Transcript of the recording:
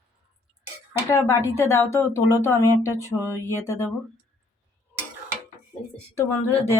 একটা বাটিতে দাও তো, তোলো তো, আমি একটা ইয়েতে দেবো। তো বন্ধুরা।